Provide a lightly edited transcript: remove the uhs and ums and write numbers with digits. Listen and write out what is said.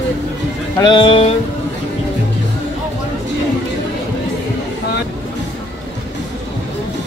Hello.